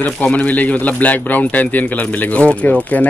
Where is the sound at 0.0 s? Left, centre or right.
Left.